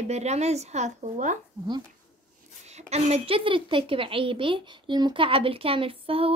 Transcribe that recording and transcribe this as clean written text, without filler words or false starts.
بالرمز هذا هو. أما الجذر التكعيبي للمكعب الكامل فهو.